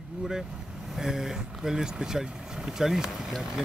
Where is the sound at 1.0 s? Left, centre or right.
Centre.